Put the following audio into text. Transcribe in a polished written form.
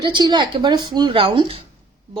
এটা ছিল একেবারে ফুল রাউন্ড।